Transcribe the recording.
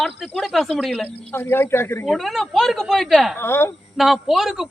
வார்த்தை கூட பேச முடியல. அது ஏன் கேக்குறீங்க? உடனே நான் போருக்கு போயிட்டேன். நான் போருக்கு.